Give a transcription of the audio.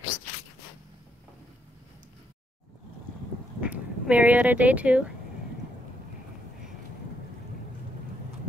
Marietta day 2.